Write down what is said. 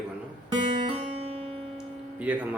ပေါ့နော်။ပြီးတဲ့အခါမှာ